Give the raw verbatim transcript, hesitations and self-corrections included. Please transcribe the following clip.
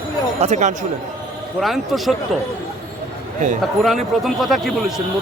আচ্ছা, গান শুনেন। কোরআন তো সত্য। হ্যাঁ। তা কোরআনে প্রথম কথা কি বলেছেন?